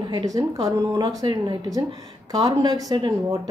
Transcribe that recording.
Hydrogen, carbon monoxide and nitrogen, carbon dioxide and water.